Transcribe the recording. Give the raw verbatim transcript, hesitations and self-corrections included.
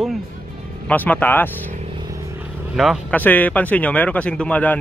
Mas mataas, no? Kasi pansin nyo, meron kasing dumadaan.